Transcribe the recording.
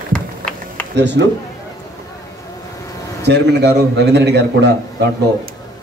దర్శులు chairman గారు రవీంద్ర రెడ్డి గారు కూడా దాంట్లో.